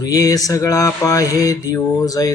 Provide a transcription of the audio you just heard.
ये सगळा पाहे दिवो.